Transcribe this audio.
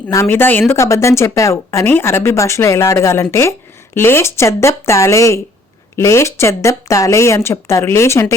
నా మీద ఎందుకు అబద్ధం చెప్పావు అని అరబీ భాషలో ఎలా అడగాలంటే లేష్ చద్దబ్ తాలే, లేష్ చద్దబ్ తాలే అని చెప్తారు. లేష్ అంటే